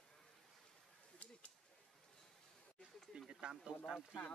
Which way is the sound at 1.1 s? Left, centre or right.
Left.